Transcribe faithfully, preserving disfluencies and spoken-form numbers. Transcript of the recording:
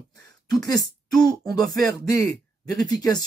Toutes les, tout, on doit faire des vérifications.